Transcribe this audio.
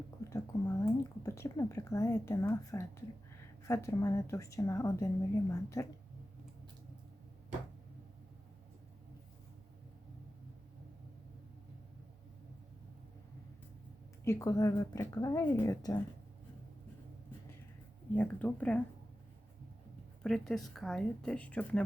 Таку маленьку потрібно приклеїти на фетр. Фетр у мене товщина 1 мм. І коли ви приклеюєте, як добре притискаєте, щоб не